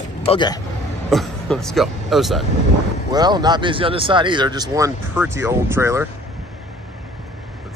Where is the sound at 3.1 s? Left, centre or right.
Centre.